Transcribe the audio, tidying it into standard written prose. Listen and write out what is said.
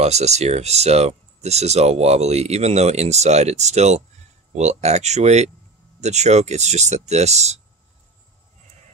Process here. So this is all wobbly, even though inside it still will actuate the choke. It's just that this